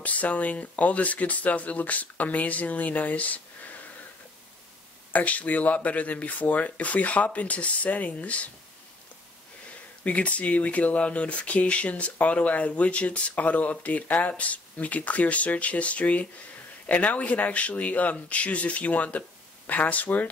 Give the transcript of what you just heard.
Selling, all this good stuff. It looks amazingly nice. Actually, a lot better than before. If we hop into settings, we could see we could allow notifications, auto add widgets, auto update apps, we could clear search history, and now we can actually choose if you want the password.